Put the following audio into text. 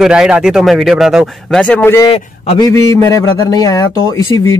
कोई राइड आती है तो मैं वीडियो बनाता हूँ। वैसे मुझे अभी भी मेरे ब्रदर नहीं आया तो इसी वीडियो।